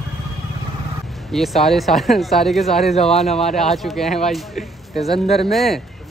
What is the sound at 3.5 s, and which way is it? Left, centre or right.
Speech, centre.